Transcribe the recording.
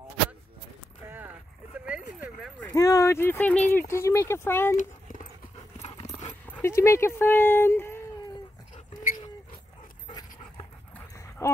Yeah, it's amazing their memory. Oh, did you make a friend? Did you make a friend?